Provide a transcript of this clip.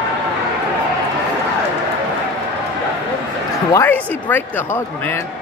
Why does he break the hug, man?